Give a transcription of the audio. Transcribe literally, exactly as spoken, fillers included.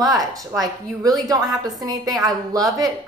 Much. Like, you really don't have to send anything. I love it.